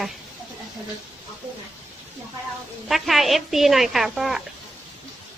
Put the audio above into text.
ทักทาย FC หน่อยค่ะพ่อ